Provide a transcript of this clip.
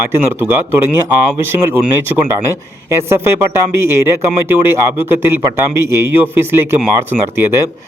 മാറ്റി നിർത്തുക തുടങ്ങിയ ആവശ്യങ്ങൾ ഉന്നയിച്ചുകൊണ്ടാണ് SFI Pattambi area കമ്മിറ്റിയുടെ ആഭിമുഖ്യത്തിൽ പട്ടാമ്പി AE ഓഫീസിലേക്ക് മാർച്ച് നടത്തിയത്.